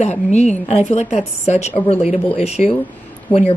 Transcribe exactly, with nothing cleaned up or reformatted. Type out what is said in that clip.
That mean? And I feel like that's such a relatable issue when you're